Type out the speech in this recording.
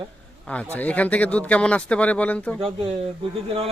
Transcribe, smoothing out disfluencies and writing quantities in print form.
আচ্ছা, এখান থেকে দুধ কেমন আসতে পারে বলেন তো? এটা 2 কেজি।